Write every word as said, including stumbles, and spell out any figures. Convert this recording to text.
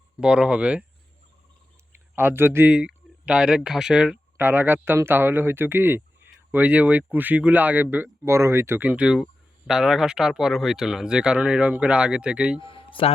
বড় হবে। আর যদি ডাইরেক্ট ঘাসের ডাঁড়া কাটতাম তাহলে হয়তো কি ওই যে ওই কুশিগুলো আগে বড় হইতো, কিন্তু ডাঁড়া ঘাসটা আর পরে হইতো না, যে কারণে এরকম করে আগে থেকেই।